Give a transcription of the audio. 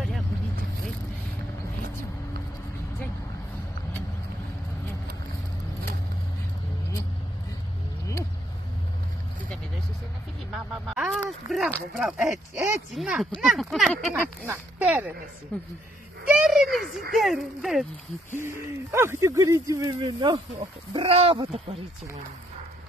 Ωραία κουνίτσα, κορίτσι μου. Κοριτσάκι. Θα με δώσεις ένα φιλί, μάμα, μάμα. Αχ, μπράβο, μπράβο, έτσι, έτσι, να, να, να, να, να, τέρεν εσύ. Τέρεν εσύ, τέρεν, τέρεν. Αχ, το κορίτσι μου εμένα. Μπράβο το κορίτσι μου εμένα.